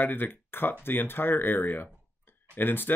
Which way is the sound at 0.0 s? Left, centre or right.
Left.